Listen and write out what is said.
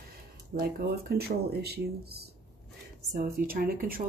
Let go of control issues. So if you're trying to control